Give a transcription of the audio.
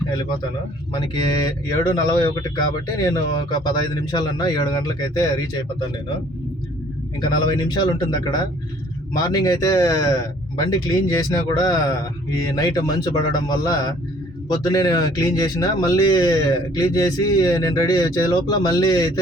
వెళ్ళిపోతాను. మనకి 7:41 కాబట్టి నేను ఒక 15 నిమిషాలన్నా 7 గంటలకైతే రీచ్ అయిపోతాను నేను. ఇంకా 40 నిమిషాలు ఉంటుంది అక్కడ. మార్నింగ్ అయితే బండి క్లీన్ చేసినా కూడా ఈ నైట్ మంచు పడడం వల్ల పొద్దున్నే నేను క్లీన్ చేసిన, మళ్ళీ క్లీన్ చేసి నేను రెడీ వచ్చే లోపల మళ్ళీ అయితే.